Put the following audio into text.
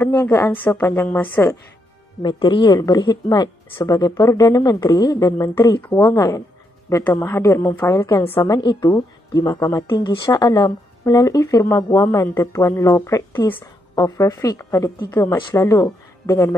Perniagaan sepanjang masa material berkhidmat sebagai Perdana Menteri dan Menteri Kewangan. Dr. Mahathir memfailkan saman itu di Mahkamah Tinggi Shah Alam melalui firma guaman Tetuan Law Practice of Rafiq pada 3 Mac lalu dengan